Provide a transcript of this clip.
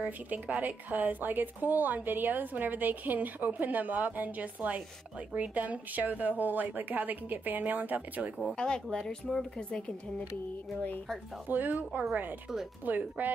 If you think about it, because like it's cool on videos whenever they can open them up and just like read them, show the whole like how they can get fan mail and stuff. It's really cool. I like letters more because they can tend to be really heartfelt. Blue or red? Blue. Blue. Red.